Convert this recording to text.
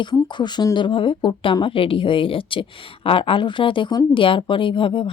দেখুন খুব সুন্দরভাবে পুরটা আমার রেডি হয়ে যাচ্ছে। আর আলুটা দেখুন দেওয়ার পরে এইভাবে।